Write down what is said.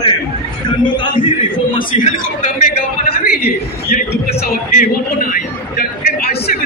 Dan mengakhiri formasi helikopter mega pada hari ini, iaitu pesawat A109 dan MI-7.